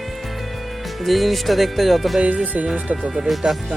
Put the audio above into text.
যে জিনিসটা দেখতে যতটা ইজি সেই জিনিসটা ততটাই টাফ।